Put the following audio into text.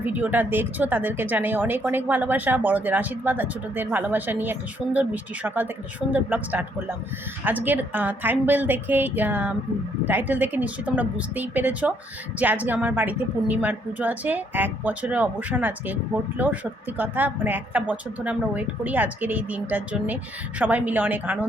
ভিডিওটা দেখছো তাদেরকে জানাই অনেক অনেক ভালোবাসা, বড়দের আশীর্বাদ আর ছোটদের ভালোবাসা নিয়ে একটা সুন্দর মিষ্টি সকাল থেকে একটা সুন্দর ব্লগ স্টার্ট করলাম। আজকের থাম্বনেল দেখে, টাইটেল দেখে নিশ্চয়ই তোমরা বুঝতেই পেরেছো যে আজকে আমার বাড়িতে পূর্ণিমার পুজো আছে। এক বছরের অবসান আজকে ঘটলো। সত্যি কথা, মানে একটা বছর ধরে আমরা ওয়েট করি আজকের এই দিনটার জন্যে। সবাই মিলে অনেক আনন্দ।